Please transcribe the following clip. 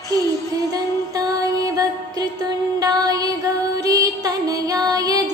एकदन्ताय वक्रतुण्डाय गौरीतनयाय।